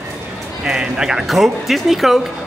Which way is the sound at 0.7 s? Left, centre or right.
Centre.